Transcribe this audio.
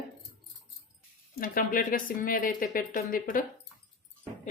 నేను కంప్లీట్గా సిమ్ ఏదైతే పెట్టుంది ఇప్పుడు.